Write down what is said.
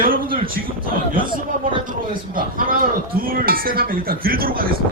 여러분들 지금부터 연습 한번 하도록 하겠습니다. 하나, 둘, 셋 하면 일단 들도록 하겠습니다.